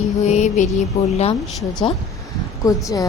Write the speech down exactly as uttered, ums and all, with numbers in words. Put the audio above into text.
হয়ে বেরিয়ে পড়লাম সোজা কোচ।